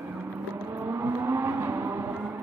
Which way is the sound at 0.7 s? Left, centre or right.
Right.